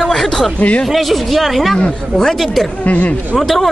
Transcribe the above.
واحد آخر. حنا جوج ديار هنا وهذا الدرب مضرور.